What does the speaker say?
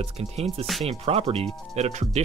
Contains the same property that a traditional